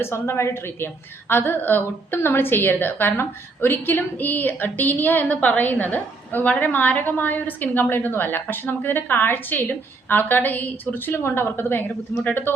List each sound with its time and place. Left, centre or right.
0.0 s a woman's voice: left
11.1 s a woman's voice: left